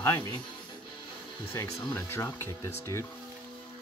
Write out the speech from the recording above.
Behind me, who thinks I'm gonna drop kick this dude.